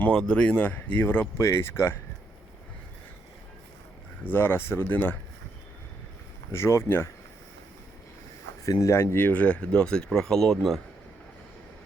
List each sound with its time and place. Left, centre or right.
0.2 s speech: centre; by 2.0 s left
4.2 s speech: left
6.5 s speech: left
8.6 s speech: left; by 10.8 s centre